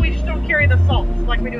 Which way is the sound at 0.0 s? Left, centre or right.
Centre.